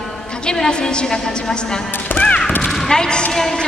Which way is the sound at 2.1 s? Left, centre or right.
Left.